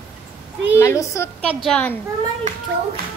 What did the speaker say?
Malusot ka dyan. Mama, you.